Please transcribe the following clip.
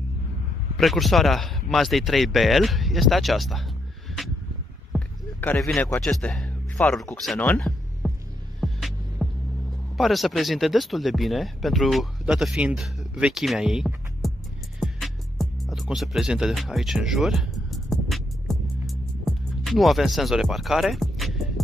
Precursoarea Mazdei 3 BL este aceasta, care vine cu aceste faruri cu xenon. Pare să prezinte destul de bine, pentru dată fiind vechimea ei. Atât cum se prezintă aici în jur. Nu avem senzor de parcare.